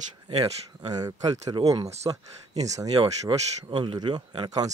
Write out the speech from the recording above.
Eğer kaliteli olmazsa insanı yavaş yavaş öldürüyor. Yani kanser.